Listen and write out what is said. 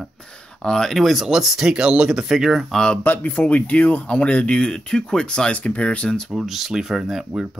Anyways, let's take a look at the figure. But before we do, I wanted to do two quick size comparisons. We'll just leave her in that weird pose.